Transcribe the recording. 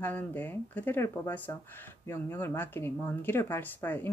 하는데 그대를 뽑아서 명령을 맡기니 먼 길을 발습하여.